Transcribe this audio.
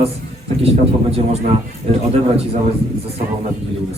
Takie światło będzie można odebrać i zabrać ze sobą na Wigilijny.